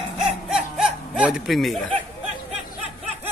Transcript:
Boi de primeira.